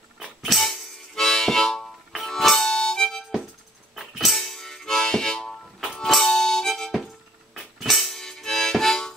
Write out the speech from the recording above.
(no speech)